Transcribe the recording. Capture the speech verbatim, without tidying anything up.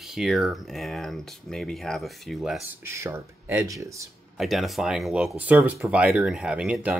Here and maybe have a few less sharp edges. Identifying a local service provider and having it done.